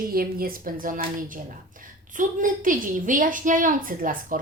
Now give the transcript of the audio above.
Przyjemnie spędzona niedziela. Cudny tydzień wyjaśniający dla.